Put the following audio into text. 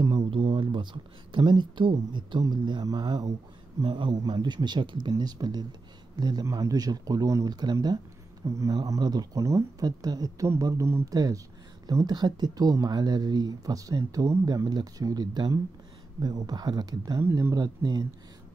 موضوع البصل. كمان التوم اللي معاه أو ما عندوش مشاكل بالنسبة ما عندوش القولون والكلام ده، أمراض القولون، فالتوم برضو ممتاز. لو انت خدت التوم على الريق، فصين توم، بيعمل لك سيولة دم وبحرك الدم. نمرة 2.